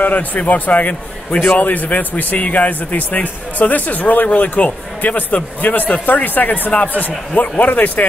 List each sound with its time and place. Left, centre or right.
0.0 s a man's voice: left